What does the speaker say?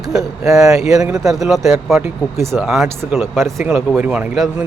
ഏതെങ്കിലും തരത്തിലുള്ള third party cookies, ആഡ്സുകൾ, പരസ്യങ്ങളൊക്കെ വരുവാണെങ്കിൽ അത്.